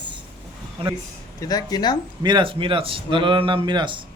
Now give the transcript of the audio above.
অনেক। কিটা কি নাম? মিরাজ, মিরাজ, দালালের নাম মিরাজ।